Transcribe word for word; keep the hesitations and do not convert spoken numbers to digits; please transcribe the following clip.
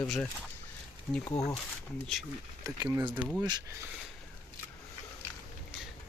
Вже нікого нічим таким не здивуєш.